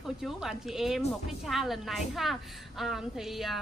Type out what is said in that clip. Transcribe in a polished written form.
Cô chú và anh chị em một cái challenge này ha. Thì.